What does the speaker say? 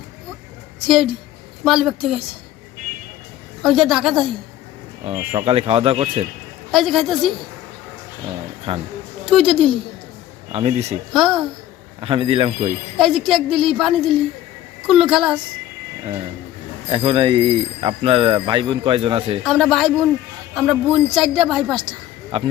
CID Malibagh থেকে গেছি। আমি যে ঢাকা যাই। ও, সকালে খাওয়া দাওয়া করছেন? এই যে খাইতেছি। ও, খান। তুই তো দিলি। আমি দিছি? হ্যাঁ। আমি দিলাম কই? এই যে কেক দিলি, পানি দিলি, কুল্লু খালাস। হ্যাঁ। এখন এই আপনার ভাই বোন কয়জন আছে? আমরা ভাই বোন, আমরা বোন চারটা, ভাই পাঁচটা। আপনি?